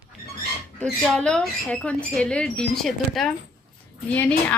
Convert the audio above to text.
তো চলো এখন ছেলের ডিম সেদ্ধটা নিয়ে নিই।